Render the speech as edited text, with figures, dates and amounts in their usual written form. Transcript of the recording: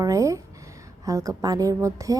হালকা পানির মধ্যে।